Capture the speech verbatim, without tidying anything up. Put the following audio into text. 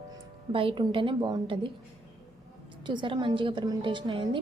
బయట ఉంటేనే బాగుంటుంది. చూసారా, మంచిగా ఫెర్మెంటేషన్ అయింది.